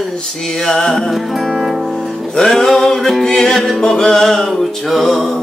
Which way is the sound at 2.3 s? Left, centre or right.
Centre.